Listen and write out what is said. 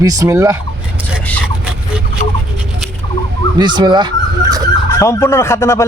বিসমিল্লাহ বিসমিল্লাহ। সম্পূর্ণ খাতে না পারলে।